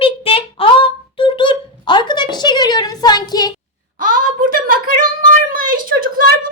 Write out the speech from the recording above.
Bitti. Aa, dur dur. Arkada bir şey görüyorum sanki. Aa, burada makaron varmış. Çocuklar.